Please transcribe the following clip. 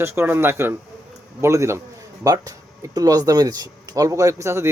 বিশ্বাস করেন আর না করেন বলে দিলাম, বাট একটু লস দামে দিচ্ছি, অল্প কয়েক পিস আছে।